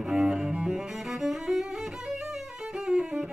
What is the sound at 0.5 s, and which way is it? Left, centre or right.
Music, centre.